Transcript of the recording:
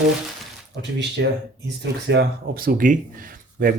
Oczywiście instrukcja obsługi, bo jak